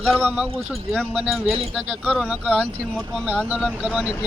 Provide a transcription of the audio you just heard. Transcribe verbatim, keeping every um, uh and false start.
કરવા માંગુ છું, જેમ બને એમ વહેલી તકે કરો, નકર આનાથી મોટું અમે આંદોલન કરવાની.